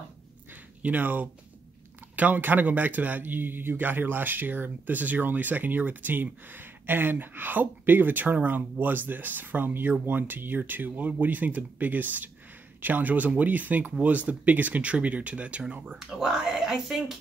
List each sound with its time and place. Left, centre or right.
0.5 s a sound: right
2.1 s a man's voice: right
16.0 s speech: centre